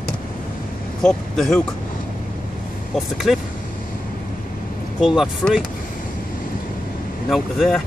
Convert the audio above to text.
Pop the hook off the clip, pull that free and out of there.